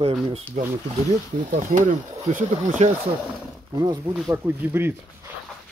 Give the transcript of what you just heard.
Ставим ее сюда на табуретку и посмотрим. То есть это получается у нас будет такой гибрид.